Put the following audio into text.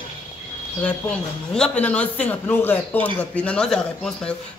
Répondre nga mpena naosenga mpena orépondre mpena naozala réponse na yo.